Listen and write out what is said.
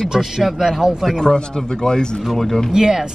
Just shove that whole thing in my mouth. The crust of the glaze is really good. Yes.